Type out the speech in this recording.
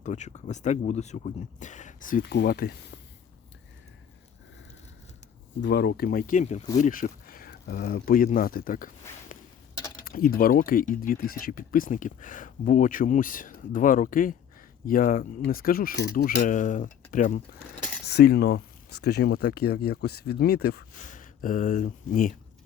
Точок. Ось так буду сьогодні святкувати 2 роки MyCamping. Вирішив поєднати так і 2 роки, і 2000 підписників, бо чомусь 2 роки я не скажу, що дуже прям сильно, скажімо так, я якось відмітив. Ні.